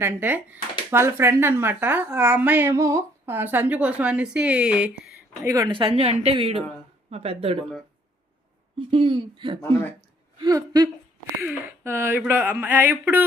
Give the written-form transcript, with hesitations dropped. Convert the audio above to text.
అంటే వాళ్ళ ఫ్రెండ్ అనమాట. ఆ అమ్మాయి ఏమో సంజు కోసం అనేసి, ఇగోండి సంజు అంటే వీడు మా పెద్దోడు. మనమే. ఇప్పుడు.